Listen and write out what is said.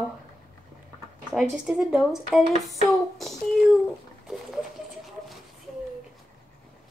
So I just did the nose and it's so cute.